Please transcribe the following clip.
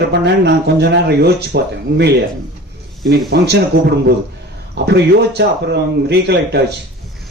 பண்ணேன்னு நான் கொஞ்ச நேரம் யோசிச்சு பார்த்தேன் உண்மையிலேயே இன்னைக்கு ஃபங்க்ஷனை கூப்பிடும்போது. அப்புறம் யோசிச்சா அப்புறம் ரீகலெக்ட் ஆச்சு.